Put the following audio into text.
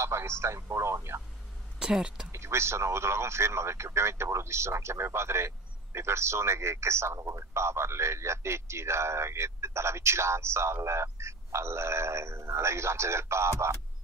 Papa che sta in Polonia. Certo. E di questo hanno avuto la conferma, perché ovviamente poi lo dissero anche a mio padre le persone che stavano come il Papa, gli addetti dalla vigilanza all'aiutante del Papa.